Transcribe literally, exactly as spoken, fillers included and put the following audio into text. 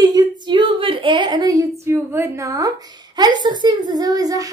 YouTuber؟ إيه، أنا YouTuber، نعم. هل الشخصية متزوجة؟